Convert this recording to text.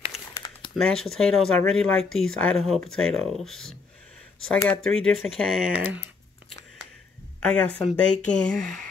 Mashed potatoes. I really like these Idaho potatoes. So I got three different kinds. I got some bacon.